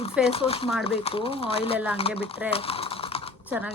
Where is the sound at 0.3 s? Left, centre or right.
Centre.